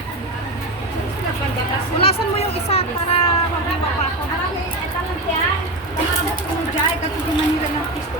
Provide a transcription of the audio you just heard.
Punasan mo yung isa para maghiwa pa ako.